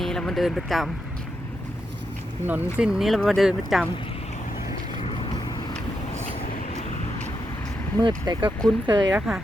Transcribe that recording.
นี่เรามาเดินประจำ ถนนเส้นนี้เรามาเดินประจำ มืดแต่ก็คุ้นเคยแล้วค่ะ